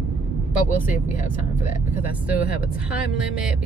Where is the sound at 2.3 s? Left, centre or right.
Centre.